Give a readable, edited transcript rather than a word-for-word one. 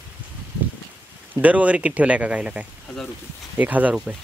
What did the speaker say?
दर वगैरे किती ठेवलाय का गायला काय? 1000 रुपये. 1000 रुपये.